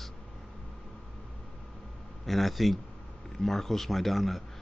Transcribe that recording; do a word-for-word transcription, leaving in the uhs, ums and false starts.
And I think Marcos Maidana.